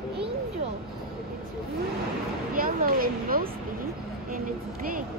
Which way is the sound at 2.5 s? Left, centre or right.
Right.